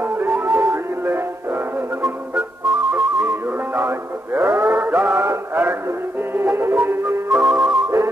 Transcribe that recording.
Relations. We unite their activities.